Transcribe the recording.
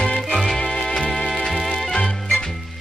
(no speech)